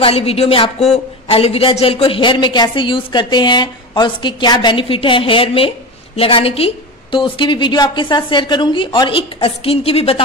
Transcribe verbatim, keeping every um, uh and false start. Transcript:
वाली वीडियो में आपको aloe vera gel को हेयर में कैसे यूज करते हैं और उसके क्या बेनिफिट है हेयर में लगाने की, तो उसकी भी वीडियो आपके साथ शेयर करूंगी और एक स्किन की भी बताऊं।